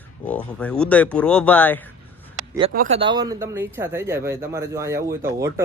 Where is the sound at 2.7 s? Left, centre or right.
Right; by 5.6 s centre.